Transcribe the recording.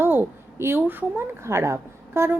এও সমান খারাপ, কারণ।